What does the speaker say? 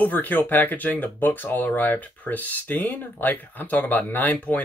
Overkill packaging. The books all arrived pristine. Like, I'm talking about 9.0.